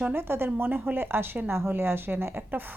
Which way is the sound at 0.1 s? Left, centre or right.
Right.